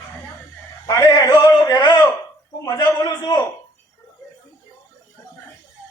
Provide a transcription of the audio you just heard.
અરે હેડો હેડો ભેરવ, હું મજા બોલું છું.